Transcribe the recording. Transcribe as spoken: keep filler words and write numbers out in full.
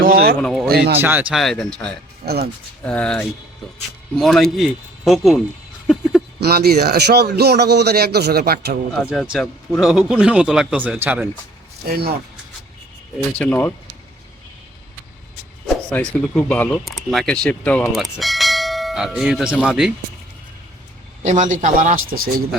বোঝা যাবে না, ওই এই মাদি। ছায়া ছায়ায় দেন, ছায়া। এলাম। এই তো মনে হয় কি হকুন। মাদি সব দুটা কবুতর এক দশকের পাঠা কবুতর। আচ্ছা আচ্ছা, পুরো হকুনের মতো লাগতেছে। ছাড়েন। এই নট. এই হচ্ছে নর, সাইজ কিন্তু খুব ভালো, নাকের শেপটাও ভালো লাগছে। আর এই হচ্ছে মাদি। এই মাদি কালার আসতেছে, এই যে।